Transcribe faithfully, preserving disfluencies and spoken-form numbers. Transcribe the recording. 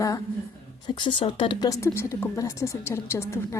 Success అవుతారు. ప్రస్తుతం శని కుంభరాశిలో సంచారం చేస్తూ ఉన్నాడు.